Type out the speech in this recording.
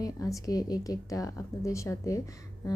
আজকে এই কেকটা আপনাদের সাথে।